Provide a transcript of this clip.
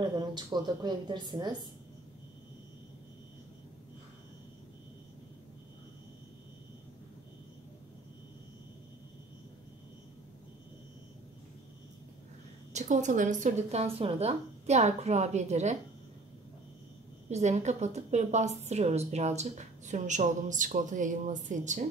Aralarına çikolata koyabilirsiniz. Çikolatalarını sürdükten sonra da diğer kurabiyelere üzerini kapatıp böyle bastırıyoruz birazcık, sürmüş olduğumuz çikolata yayılması için.